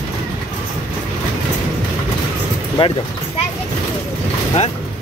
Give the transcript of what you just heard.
बैठ जाओ। हैं?